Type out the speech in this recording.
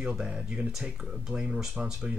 Feel bad. You're going to take blame and responsibility.